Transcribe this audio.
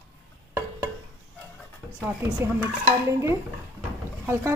साथ ही इसे हम मिक्स कर लेंगे। हल्का।